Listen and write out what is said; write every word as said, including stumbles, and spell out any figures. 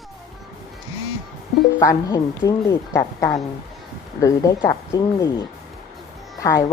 ฝันเห็นจิ้งหรีดกัดกัน หรือได้จับจิ้งหรีด ทาย